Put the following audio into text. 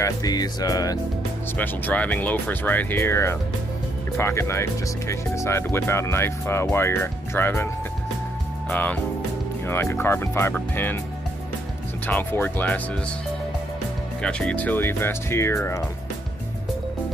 Got these special driving loafers right here. Your pocket knife, just in case you decide to whip out a knife while you're driving. You know, like a carbon fiber pen, some Tom Ford glasses. Got your utility vest here.